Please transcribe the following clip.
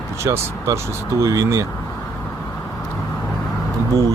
Під час Першої світової війни був.